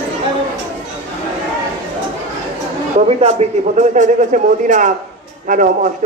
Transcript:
কবিতা আবৃত্তি প্রথমে স্থান অধিকার করেছে মদিনা খানম, অষ্টম।